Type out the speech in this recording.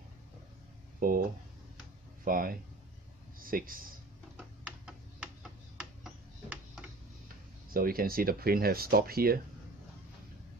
4, 5, 6. So you can see the print has stopped here.